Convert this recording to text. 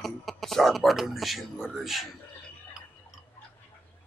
साग पाठवून देशील वरदेशी.